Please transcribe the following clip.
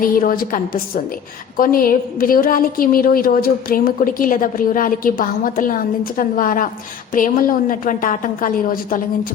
ఈరోజు కనిపిస్తుంది. కొన్ని ప్రియురాలికి మీరు ఈరోజు ప్రేమికుడికి లేదా ప్రియురాలికి బహుమతులను అందించడం ద్వారా ప్రేమలో ఉన్నటువంటి ఆటంకాలు ఈరోజు తొలగించు.